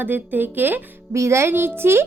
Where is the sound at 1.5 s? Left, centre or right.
Right.